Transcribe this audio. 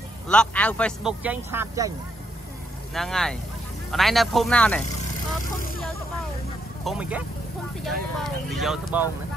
Log out Facebook ចេញឆាតចេញហ្នឹងហើយអូនឯងនៅភូមិណានេះ? ភូមិសយោត្បូង។ ភូមិអីគេ? ភូមិសយោត្បូង។ សយោត្បូងណា។